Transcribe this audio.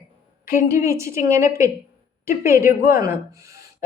Second വെച്ചിട്ട് ഇങ്ങനെ pet പെരുകുവാണ്.